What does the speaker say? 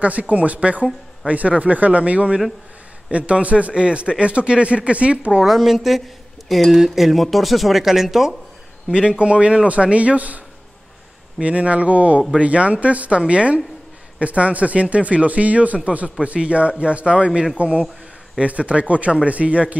Casi como espejo, ahí se refleja el amigo, miren. Entonces, esto quiere decir que sí, probablemente el motor se sobrecalentó. Miren cómo vienen los anillos, vienen algo brillantes también, se sienten filosillos, entonces pues sí, ya estaba. Y miren cómo trae cochambrecilla aquí.